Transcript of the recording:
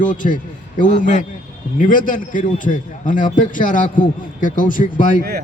છે એવું મેં નિવેદન કર્યું છે અને અપેક્ષા રાખું કે કૌશિકભાઈ.